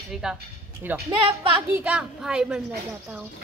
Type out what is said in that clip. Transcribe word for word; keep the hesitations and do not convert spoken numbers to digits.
का हीरो। मैं बागी का भाई बनना चाहता हूँ।